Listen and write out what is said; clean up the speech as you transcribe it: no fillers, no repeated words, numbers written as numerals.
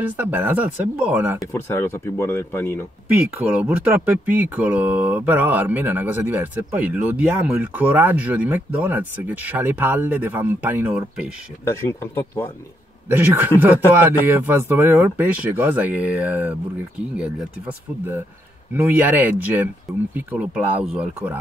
Sta bene, la salsa è buona. E forse è la cosa più buona del panino. Piccolo, purtroppo è piccolo, però almeno è una cosa diversa. E poi lodiamo il coraggio di McDonald's che c'ha le palle di fa un panino col pesce. Da 58 anni. Da 58 anni che fa sto panino col pesce, cosa che Burger King e gli altri fast food non gli regge. Un piccolo plauso al coraggio.